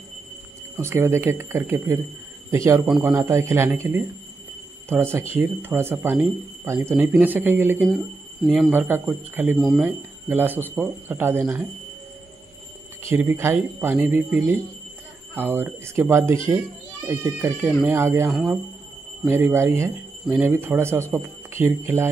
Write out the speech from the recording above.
उसके बाद एक एक करके फिर देखिए और कौन कौन आता है खिलाने के लिए। थोड़ा सा खीर, थोड़ा सा पानी, पानी तो नहीं पीने सकेगी लेकिन नियम भर का कुछ खाली मुंह में गिलास उसको सटा देना है। खीर भी खाई, पानी भी पी ली। और इसके बाद देखिए एक एक करके मैं आ गया हूँ, अब मेरी बारी है। मैंने भी थोड़ा सा उसको खीर खिलाया।